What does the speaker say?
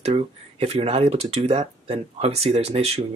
Through. If you're not able to do that, then obviously there's an issue in